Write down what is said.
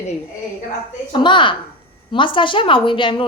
အေးကလာသေး အမ Master Chef မှာဝင်ပြိုင်မလို့။